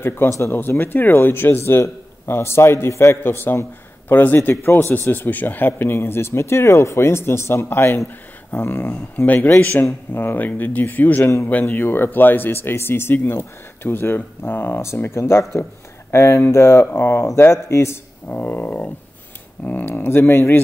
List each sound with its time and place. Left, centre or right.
0.0 s speech: left
8.8 s speech: centre; by 17.9 s left
18.3 s speech: left
19.9 s speech: left